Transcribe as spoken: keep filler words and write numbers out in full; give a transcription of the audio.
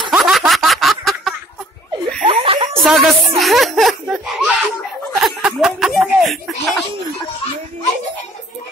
Sagas.